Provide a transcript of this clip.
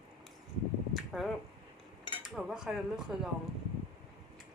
แล้วแบบว่าใครยังไม่เคยลอง